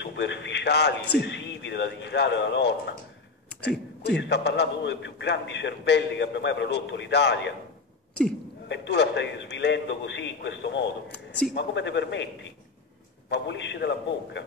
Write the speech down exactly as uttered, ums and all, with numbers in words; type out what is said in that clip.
Superficiali, Sì. lesivi della dignità della donna. Eh, quindi Sì, sì. sta parlando uno dei più grandi cervelli che abbia mai prodotto l'Italia. Sì. E tu la stai svilendo così, in questo modo. Sì. Ma come ti permetti? Ma pulisci la bocca.